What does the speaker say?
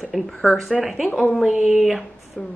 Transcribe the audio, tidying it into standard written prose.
In person, I think only